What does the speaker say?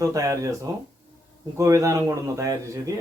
తయారు చేస్తాం. ఇంకో విధానం కూడా ఉంది తయారు చేసేది.